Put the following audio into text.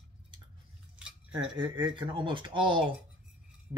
It can almost all